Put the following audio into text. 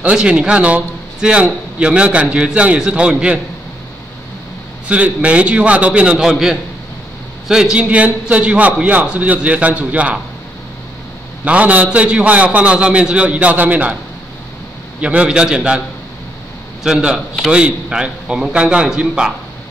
而且你看哦，这样有没有感觉？这样也是投影片，是不是每一句话都变成投影片？所以今天这句话不要，是不是就直接删除就好？然后呢，这句话要放到上面，是不是又移到上面来？有没有比较简单？真的，所以来，我们刚刚已经把。